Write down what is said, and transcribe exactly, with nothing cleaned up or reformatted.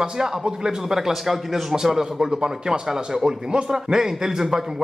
Από ό,τι βλέπεις εδώ πέρα, κλασικά ο Κινέζος μας έβαλε το αυτοκόλλητο πάνω και μας χάλασε όλη τη μόστρα. Ναι, Intelligent Vacuum.